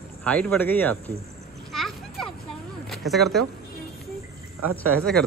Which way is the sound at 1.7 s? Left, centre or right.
Centre.